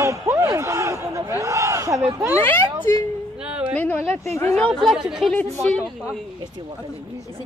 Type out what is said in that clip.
Je savais pas. Mais non, là, t'es gênante, là, tu cries laitue.